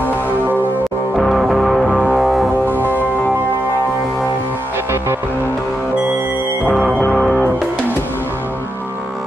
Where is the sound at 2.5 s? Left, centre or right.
Right.